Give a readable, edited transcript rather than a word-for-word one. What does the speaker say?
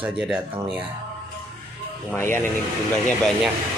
Saja datang ya. Lumayan ini jumlahnya banyak.